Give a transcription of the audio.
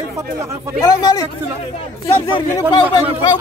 Allo Malick. Chargeur bi ni.